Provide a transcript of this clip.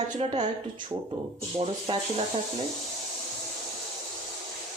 স্প্যাচুলাটা একটু ছোটো, একটু বড় স্প্যাচুলা থাকলে।